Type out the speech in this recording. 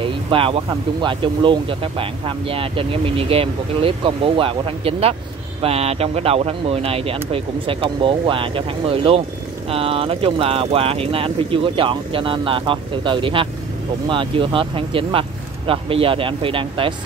Vào bắt thăm trúng quà chung luôn cho các bạn tham gia trên cái mini game của cái clip công bố quà của tháng 9 đó. Và trong cái đầu tháng 10 này thì anh Phi cũng sẽ công bố quà cho tháng 10 luôn. Nói chung là quà hiện nay anh Phi chưa có chọn cho nên là thôi từ từ đi ha, cũng chưa hết tháng 9 mà. Rồi bây giờ thì anh Phi đang test.